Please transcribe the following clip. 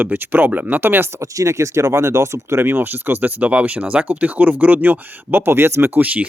Być problem. Natomiast odcinek jest skierowany do osób, które mimo wszystko zdecydowały się na zakup tych kur w grudniu, bo powiedzmy kusi ich.